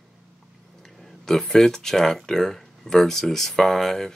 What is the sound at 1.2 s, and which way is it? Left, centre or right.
Speech, centre.